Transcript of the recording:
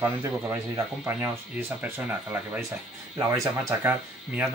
Principalmente porque vais a ir acompañados y esa persona a la que la vais a machacar, mirad.